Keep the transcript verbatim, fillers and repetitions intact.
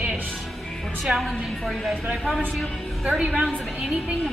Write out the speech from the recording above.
Ish or challenging for you guys, but I promise you thirty rounds of anything, no